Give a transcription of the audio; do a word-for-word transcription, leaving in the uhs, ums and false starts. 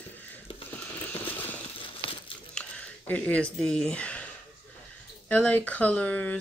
It is the L A Colors.